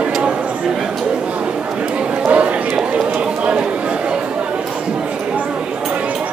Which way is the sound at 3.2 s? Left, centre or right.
Right.